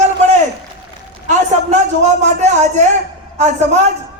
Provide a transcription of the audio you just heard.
પડે. આ સપના જોવા માટે આજે આ સમાજ.